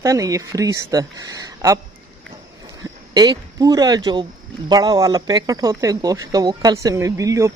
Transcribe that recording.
था ना, ये फ्रीज था। अब एक पूरा जो बड़ा वाला पैकेट होता है गोश्त का, वो कल से मैं बिल्लियों।